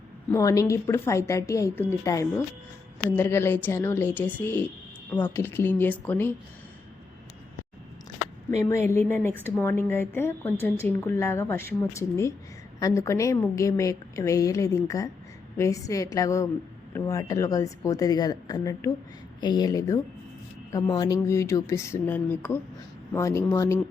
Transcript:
Morning ఇప్పుడు 5:30 అవుతుంది time. తొందరగా లేచాను. లేచేసి వాకిల్ క్లీన్ చేసుకొని మేము వెళ్ళిన నెక్స్ట్ మార్నింగ్ అయితే కొంచెం చినుకుల్లాగా వర్షం వచ్చింది. అందుకనే ముగ్గే వేయలేదు. ఇంకా వేస్తే ఎట్లాగో వాటర్లో కలిసిపోతుంది కదా అన్నట్టు వేయలేదు. ఇంకా మార్నింగ్ వ్యూ చూపిస్తున్నాను మీకు. Morning morning.